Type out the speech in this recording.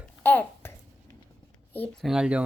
F. 생활영어.